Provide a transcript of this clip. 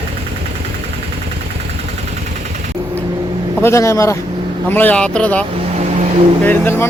അപ്പോൾ ചങ്ങായിമാരെ, നമ്മളെ യാത്ര ഇതാ പെരിന്തൽമണ്ണ.